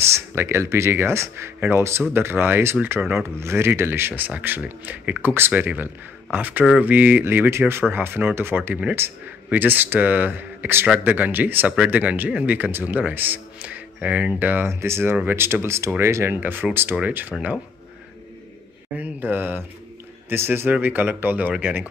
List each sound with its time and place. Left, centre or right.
0.1 s a man's voice: right
14.7 s a man's voice: right; by 17.6 s centre
18.9 s a man's voice: right